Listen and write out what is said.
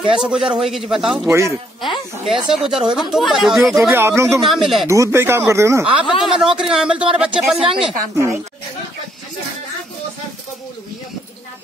कैसे गुजर होएगी जी बताओ? वही कैसे गुजर होएगी तुम बताओ। क्योंकि आप लोग तो दूध पे ही काम करते हो ना। आप तुम्हें नौकरी ना मिले तुम्हारे बच्चे पल जाएंगे।